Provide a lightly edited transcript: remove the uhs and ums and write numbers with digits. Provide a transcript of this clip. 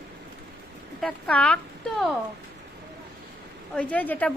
এটা কাক তো, ওই যে যেটা।